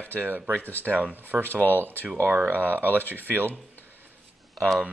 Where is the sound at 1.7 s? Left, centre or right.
Right.